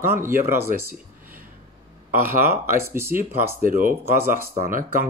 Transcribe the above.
ԵվրԱԶԵՍ-ի։ Ահա այսպիսի փաստերով Ղազախստանը։